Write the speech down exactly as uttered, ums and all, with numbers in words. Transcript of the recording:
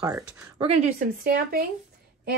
Heart. We're gonna do some stamping.